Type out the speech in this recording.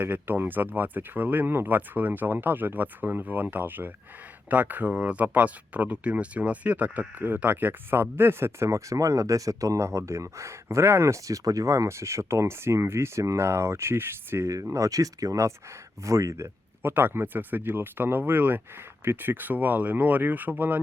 9 тонн за 20 хвилин. Ну, 20 хвилин завантажує, 20 хвилин вивантажує. Так, запас продуктивності у нас є, так як САД 10, це максимально 10 тонн на годину. В реальності сподіваємося, що тонн 7-8 на очистки у нас вийде. Отак ми це все діло встановили, підфіксували норію, щоб вона